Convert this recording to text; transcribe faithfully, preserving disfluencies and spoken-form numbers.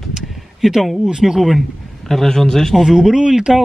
Então o senhor Ruben arranjou-nos este. Ouviu o barulho e tal.